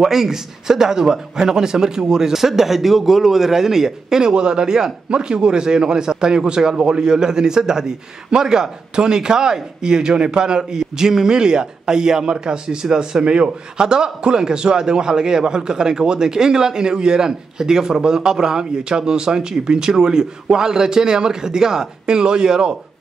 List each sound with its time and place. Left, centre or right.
0.0 s a man's voice: centre
4.3 s a man's voice: right